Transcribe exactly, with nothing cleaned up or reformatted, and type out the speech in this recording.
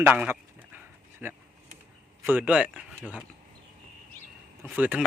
ดังนะครับ เนี่ย ฝืดด้วยดูครับ ทั้งฝืดทั้ง